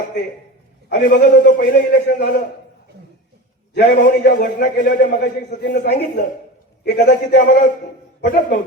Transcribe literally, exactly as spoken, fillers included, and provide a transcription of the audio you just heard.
लागते. आम्ही बघत होतो, पहिलं इलेक्शन झालं, जयभाऊनी ज्या घोषणा केल्या होत्या, मगाशी सचिननं सांगितलं की कदाचित ते आम्हाला पटत नव्हतं.